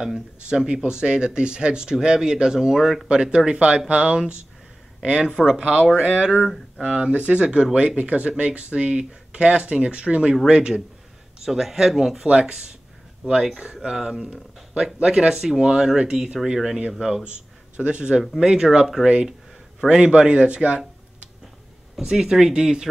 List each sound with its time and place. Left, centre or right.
0.0 s speech: centre
11.4 s speech: centre
12.3 s speech: centre
13.5 s speech: centre
14.2 s speech: right
17.2 s speech: right
18.4 s speech: centre